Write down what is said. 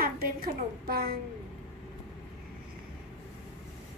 ทำเป็นขนมปัง